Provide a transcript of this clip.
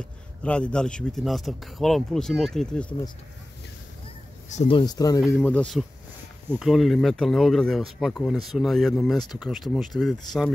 Radi, da li će biti nastavka. Hvala vam puno, svima ostanite na istom mestu. Sa donje strane vidimo da su uklonili metalne ograde, evo, spakovane su na jednom mestu, kao što možete vidjeti sami.